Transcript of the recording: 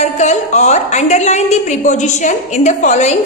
Circle or underline the preposition in the following.